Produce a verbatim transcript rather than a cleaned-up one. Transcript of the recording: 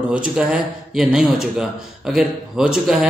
हो चुका है या नहीं हो चुका। अगर हो चुका है।